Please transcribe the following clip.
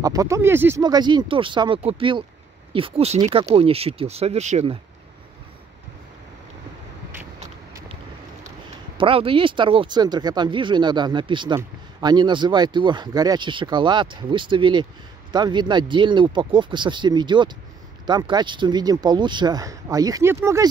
А потом я здесь в магазине то же самое купил, и вкуса никакого не ощутил, совершенно. Правда, есть в торговых центрах, я там вижу иногда, написано, они называют его горячий шоколад, выставили. Там, видно, отдельная упаковка совсем идет. Там качеством, видим, получше, а их нет в магазине.